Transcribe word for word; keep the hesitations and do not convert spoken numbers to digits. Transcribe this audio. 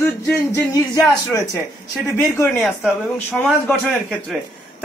যে, যে নির্যাস রয়েছে সেটি বের করে নিয়ে আসতে হবে এবং সমাজ গঠনের ক্ষেত্রে।